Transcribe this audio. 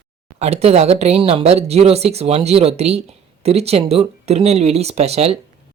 அடுத்ததாக train number 06103 Tiruchendur Tirunelveli special.